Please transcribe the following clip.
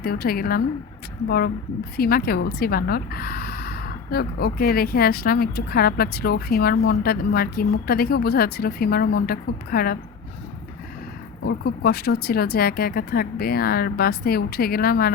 উঠে গেলাম। বড় ফিমাকে বলছি বানর, তো ওকে রেখে আসলাম। একটু খারাপ লাগছিল ও ফিমার মনটা আর কি, মুখটা দেখেও বোঝা যাচ্ছিলো ফিমারও মনটা খুব খারাপ। ওর খুব কষ্ট হচ্ছিল যে একা একা থাকবে। আর বাস থেকে উঠে গেলাম। আর